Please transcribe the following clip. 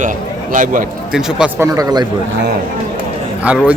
Live weight. 355 টাকা live weight. হ্যাঁ। আর ওই।